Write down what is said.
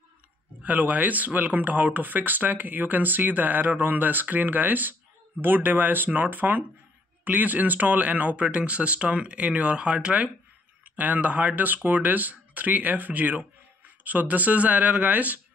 Hello guys, welcome to How to Fix Tech. You can see the error on the screen guys. Boot device not found. Please install an operating system in your hard drive, and the hard disk code is 3F0. So this is the error guys.